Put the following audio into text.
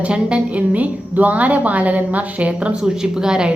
പ്രചണ്ഡൻ എന്നീ ദ്വാരപാലകന്മാർ ക്ഷേത്രം സൂക്ഷിപ്പുകാരായിട്ട്.